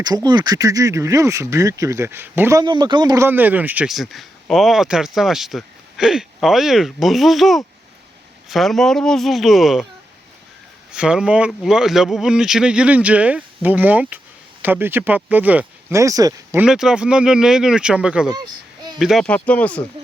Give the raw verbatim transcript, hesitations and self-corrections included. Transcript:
Çok ürkütücüydü biliyor musun? Büyüktü bir de. Buradan dön bakalım, buradan neye dönüşeceksin? Aa, tersten açtı. Hey, hayır, bozuldu. Fermuarı bozuldu. Fermuar ula- labubunun içine girince bu mont tabii ki patladı. Neyse, bunun etrafından dön, neye dönüşeceğim bakalım. Bir daha patlamasın.